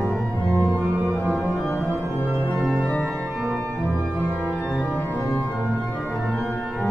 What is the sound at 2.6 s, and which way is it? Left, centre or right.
Organ, centre.